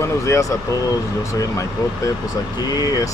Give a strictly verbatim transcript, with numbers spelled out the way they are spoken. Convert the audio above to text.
Buenos días a todos, yo soy el Maicote. Pues aquí.